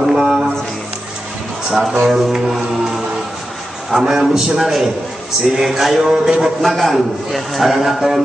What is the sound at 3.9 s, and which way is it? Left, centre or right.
A man's voice, centre.